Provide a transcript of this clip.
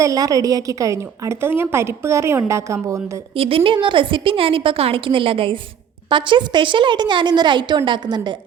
എല്ലാം റെഡിയാക്കി കഴിഞ്ഞു. അടുത്തത് ഞാൻ പരിപ്പ് കറി ഉണ്ടാക്കാൻ പോകുന്നത്. ഇതിന്റെ ഒന്നും റെസിപ്പി ഞാനിപ്പോൾ കാണിക്കുന്നില്ല ഗൈസ്. പക്ഷേ സ്പെഷ്യലായിട്ട് ഞാനിന്നൊരു ഐറ്റം ഉണ്ടാക്കുന്നുണ്ട്.